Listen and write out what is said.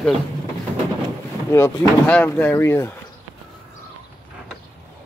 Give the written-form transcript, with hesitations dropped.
Because, you know, people have diarrhea.